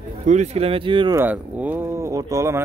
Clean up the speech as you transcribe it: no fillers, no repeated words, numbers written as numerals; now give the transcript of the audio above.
400 kilometr yuraveradi. O, o'rtoqlar, mana.